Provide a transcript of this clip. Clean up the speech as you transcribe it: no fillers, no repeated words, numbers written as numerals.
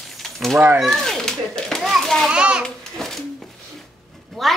Right. Yeah, why?